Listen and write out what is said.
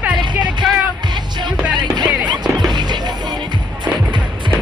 Better get it, girl. You better get it.